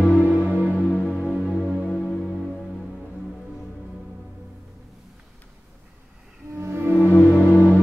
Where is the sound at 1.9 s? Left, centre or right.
Centre.